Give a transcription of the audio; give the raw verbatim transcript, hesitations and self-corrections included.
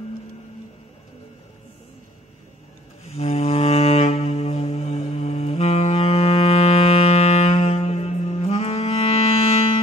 (no speech)